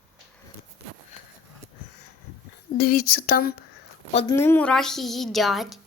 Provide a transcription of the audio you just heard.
Дивіться, там одні мурахи їдять.